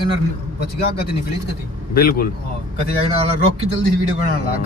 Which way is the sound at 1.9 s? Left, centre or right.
Left.